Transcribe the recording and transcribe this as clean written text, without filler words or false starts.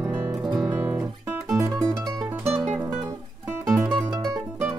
(no speech)